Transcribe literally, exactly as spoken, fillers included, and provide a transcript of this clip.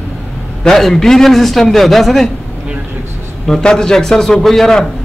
دا imperial system دی او دا څه دی؟ نو تا ته چې اکثر څوک وایي یاره.